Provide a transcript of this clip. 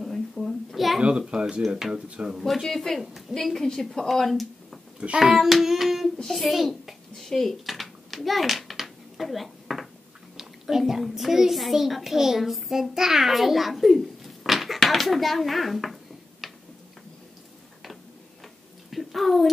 Yeah. The other players here, they'll determine. What do you think Lincoln should put on? The sheep. The sheep. Sheep. Go. Other way. I got two CPs today. Upside down. Upside down now. Oh.